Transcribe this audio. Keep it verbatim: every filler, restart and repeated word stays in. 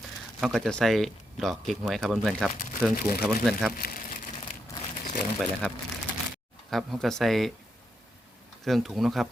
เขาก็จะใส่ดอกเก๊กฮวยครับเพื่อนๆครับเครื่องถุงครับเพื่อนๆครับ ใส่ลงไปแล้วครับ ครับเขาก็ใส่ เครื่องถุงนะครับ